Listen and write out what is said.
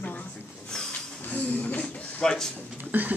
Right.